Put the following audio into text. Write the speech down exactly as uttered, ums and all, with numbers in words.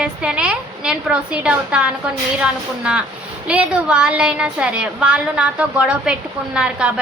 చేస్తేనే నేను ప్రొసీడ్ అవుతా అనుకొని మీరు అనుకున్నా, లేదు వాళ్ళైనా సరే వాళ్ళు నాతో గొడవ పెట్టుకున్నారు కాబట్టి.